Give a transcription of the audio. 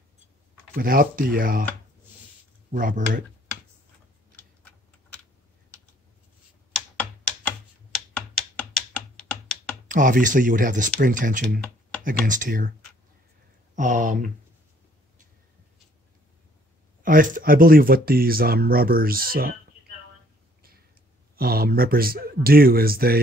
Without the rubber, obviously you would have the spring tension against here. I believe what these rubbers do is they